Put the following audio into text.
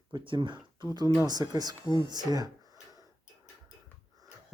Потім тут у нас якась функція.